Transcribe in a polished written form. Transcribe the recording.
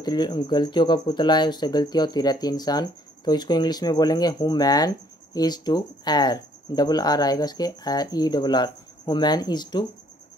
गलतियों का पुतला है, उससे गलतियाँ होती रहती है इंसान। तो इसको इंग्लिश में बोलेंगे human is to err, double R आएगा इसके, ERR, human is to।